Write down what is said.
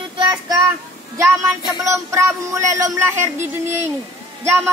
Itu SK, zaman sebelum Prabu Mulelom lahir di dunia ini. Zaman